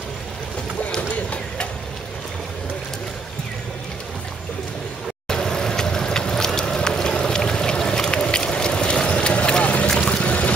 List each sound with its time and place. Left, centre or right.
5.3 s vehicle: centre
8.9 s run: left
9.8 s vehicle: centre
10.1 s a sound: left